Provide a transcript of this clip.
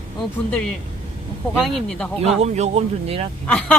분들 호강입니다. 호강. 요금 준디라.